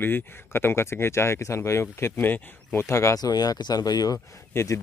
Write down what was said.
ही ख़त्म कर सकेंगे। चाहे किसान भाइयों के खेत में मोथा घास हो या किसान भाइयों ये।